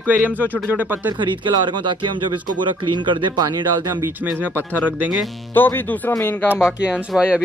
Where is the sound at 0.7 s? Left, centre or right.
Right.